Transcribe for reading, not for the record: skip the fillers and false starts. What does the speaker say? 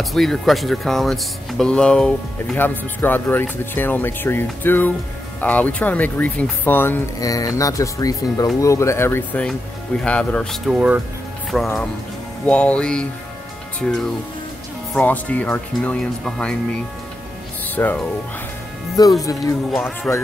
Leave your questions or comments below. If you haven't subscribed already to the channel, make sure you do. We try to make reefing fun, and not just reefing, but a little bit of everything we have at our store, from Wally to Frosty, our chameleons behind me. So those of you who watch regularly,